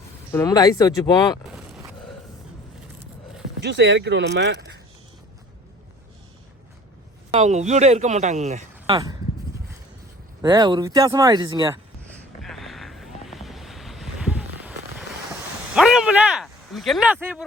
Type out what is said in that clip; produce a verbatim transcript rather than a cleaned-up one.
நம்மளோட ஐஸை வச்சுப்போம், ஜூஸை இறக்கிடுவோம் நம்ம. அவங்க உயிரோட இருக்க மாட்டாங்கங்க. ஆ ஏ ஒரு வித்தியாசமாக ஆயிடுச்சுங்க. வணக்கம். இன்னைக்கு என்ன செய்ய போறோம்?